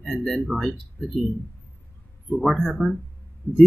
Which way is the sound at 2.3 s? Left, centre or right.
Centre.